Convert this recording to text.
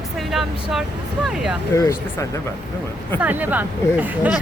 Sevilen bir şarkımız var ya. Evet. İşte senle ben, değil mi? Senle ben. Evet.